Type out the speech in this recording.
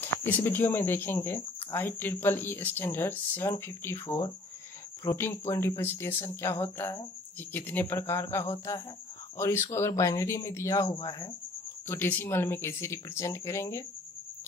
इस वीडियो में देखेंगे IEEE standard 754 floating point representation क्या होता है, ये कितने प्रकार का होता है और इसको अगर बाइनरी में दिया हुआ है तो डेसिमल में कैसे रिप्रेजेंट करेंगे।